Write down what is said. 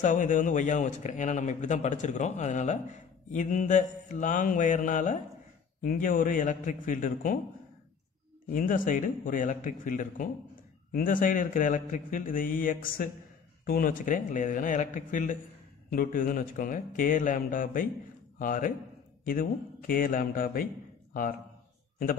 எக்ஸாகவும் இதை வந்து ஒய்யாகவும் வச்சுக்கிறேன். ஏன்னா நம்ம இப்படி தான் படிச்சிருக்கிறோம். அதனால் இந்த லாங் ஒயர்னால் இங்கே ஒரு எலக்ட்ரிக் ஃபீல்டு இருக்கும், இந்த சைடு ஒரு எலக்ட்ரிக் ஃபீல்டு இருக்கும். இந்த சைடு இருக்கிற எலக்ட்ரிக் ஃபீல்டு இதை EX2ன்னு வச்சுக்கிறேன். இல்லை எது வேணால் electric field due to இதுன்னு வச்சுக்கோங்க. K lambda by ஆறு, இதுவும் K lambda by R. இந்த